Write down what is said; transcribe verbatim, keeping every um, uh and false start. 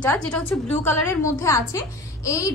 যেটা হচ্ছে ব্লু কালারের মধ্যে আছে। এই।